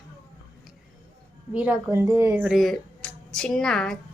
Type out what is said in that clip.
வீராவுக்கு வந்து ஒரு சின்ன.